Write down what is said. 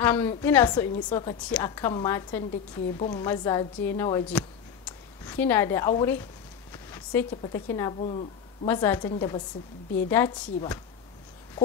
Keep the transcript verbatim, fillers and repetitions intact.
Um, ina so in yi tsokaci akan matan da ke bin mazaje na waje. Kina da aure, sai ki fita kina bin mazajen da basu bai dace ba. Ko.